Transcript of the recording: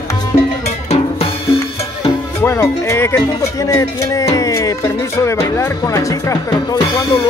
Bueno, que el turco tiene permiso de bailar con las chicas, pero todo y cuando lo